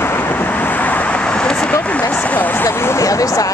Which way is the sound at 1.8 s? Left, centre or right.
Left.